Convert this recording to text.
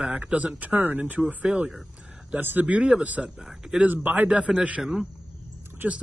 Doesn't turn into a failure. That's the beauty of a setback. It is by definition just